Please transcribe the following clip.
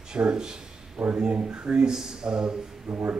church or the increase of the word.